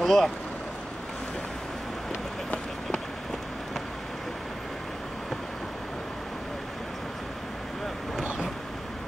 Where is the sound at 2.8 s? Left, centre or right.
Centre.